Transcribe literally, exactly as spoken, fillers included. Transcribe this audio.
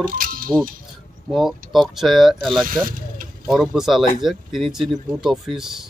Booth mo Tokchaya elaka oro bwchalaijak tini chini booth office.